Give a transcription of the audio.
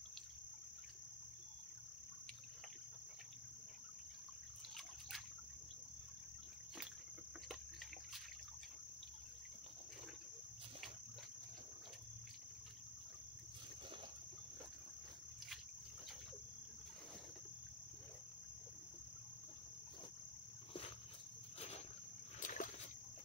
(no speech)